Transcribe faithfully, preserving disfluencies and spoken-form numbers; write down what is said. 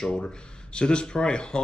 Shoulder. So this probably hung.